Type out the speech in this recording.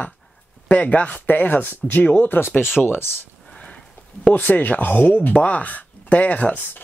pegar terras de outras pessoas. Ou seja, roubar terras.